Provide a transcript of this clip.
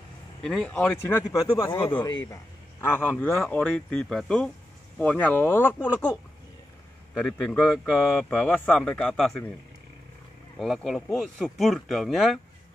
Ini original di batu Pak Siswondo. Ori, Pak. Alhamdulillah ori di batu, pohonnya lekuk-lekuk. Dari benggol ke bawah sampai ke atas ini. Lekuk-lekuk, subur daunnya.